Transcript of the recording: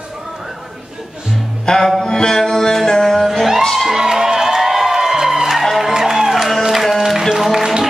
I've meddled and I've I don't mind, I don't.